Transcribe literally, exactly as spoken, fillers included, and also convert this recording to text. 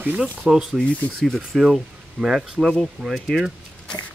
If you look closely, you can see the fill max level right here.